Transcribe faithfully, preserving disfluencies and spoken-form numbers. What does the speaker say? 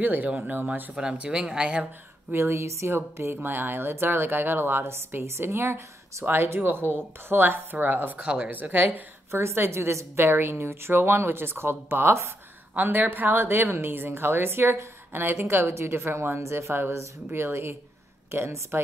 Really don't know much of what I'm doing. I have really, you see how big my eyelids are? Like, I got a lot of space in here. So I do a whole plethora of colors, okay? First, I do this very neutral one, which is called Buff on their palette. They have amazing colors here. And I think I would do different ones if I was really getting spicy.